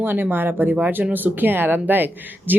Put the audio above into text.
અને મારા પરિવારજનો સુખી અને આરામદાયક.